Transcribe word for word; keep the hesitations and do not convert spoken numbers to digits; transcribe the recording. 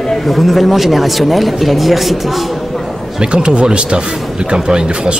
Le renouvellement générationnel et la diversité. Mais quand on voit le staff de campagne de François